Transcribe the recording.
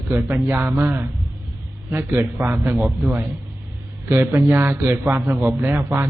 เกิดปัญญามาก และเกิดความสงบด้วย เกิดปัญญาเกิดความสงบแล้วความ